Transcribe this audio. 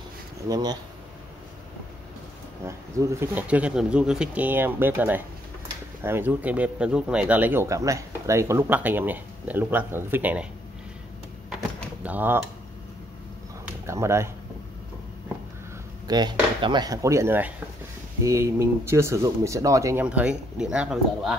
Anh em nhé. Rút cái phích này trước hết, mình rút cái phích cái bếp ra này. Mình rút cái bếp, rút cái này ra lấy cái ổ cắm này. Đây có lúc lắc anh em nhé, để lúc lắc ở cái phích này này. Đó, cắm vào đây. Ok, cắm này có điện rồi này. Thì mình chưa sử dụng, mình sẽ đo cho anh em thấy điện áp là bây giờ là.